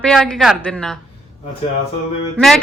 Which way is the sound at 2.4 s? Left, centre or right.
Centre.